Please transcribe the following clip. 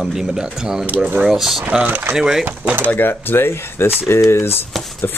Dima.com and whatever else. Anyway, look what I got today. This is the